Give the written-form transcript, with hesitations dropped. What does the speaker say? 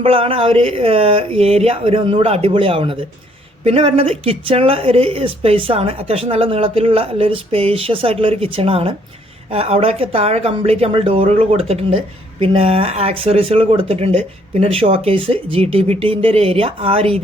ആ ഒരു ഏരിയ ഒരു ഒന്നുകൂടെ അടിപൊളിയാവുന്നത്. പിന്നെ വരുന്നത് കിച്ചണിലെ ഒരു സ്പേസാണ്. അത്യാവശ്യം നല്ല നീളത്തിലുള്ള നല്ലൊരു സ്പേഷ്യസ് ആയിട്ടുള്ളൊരു കിച്ചണാണ്. അവിടെയൊക്കെ താഴെ കംപ്ലീറ്റ് നമ്മൾ ഡോറുകൾ കൊടുത്തിട്ടുണ്ട്. പിന്നെ ആക്സറീസുകൾ കൊടുത്തിട്ടുണ്ട്. പിന്നെ ഒരു ഷോക്കേസ്, GTPTന്റെ ഒരു ഏരിയ ആ രീതി.